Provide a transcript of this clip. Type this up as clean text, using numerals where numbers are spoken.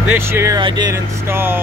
This year I did install